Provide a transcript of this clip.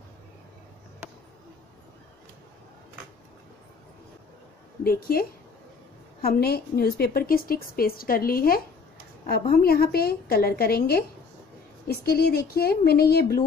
देखिए, हमने न्यूज़पेपर की स्टिक्स पेस्ट कर ली है। अब हम यहाँ पे कलर करेंगे। इसके लिए देखिए मैंने ये ब्लू